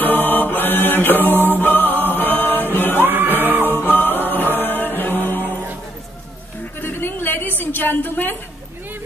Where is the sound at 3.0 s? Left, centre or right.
Right.